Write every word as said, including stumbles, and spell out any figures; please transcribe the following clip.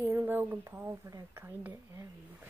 Logan Paul, but I kinda am.